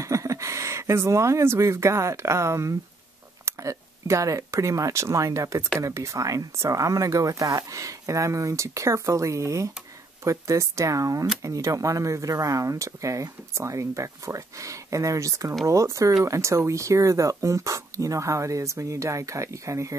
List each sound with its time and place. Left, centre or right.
0.0 s speech: right